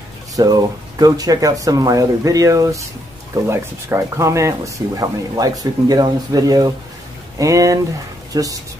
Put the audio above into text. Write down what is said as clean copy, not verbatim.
So go check out some of my other videos. Go like, subscribe, comment. Let's see how many likes we can get on this video. And just